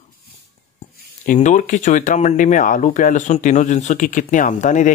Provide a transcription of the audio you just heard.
इंदौर की चौइत्रा मंडी में आलू, प्याज, लहसुन तीनों जिनसों की कितनी आमदनी।